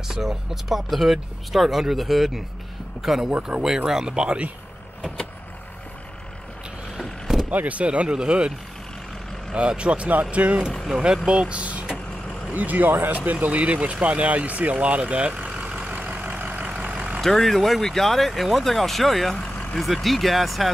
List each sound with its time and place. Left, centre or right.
0.1 s speech: centre
7.0 s vehicle: centre
7.5 s speech: right
9.6 s speech: right
11.2 s speech: right
12.5 s speech: right
15.6 s vehicle: right
16.3 s vehicle: right
16.8 s vehicle: right
17.2 s speech: centre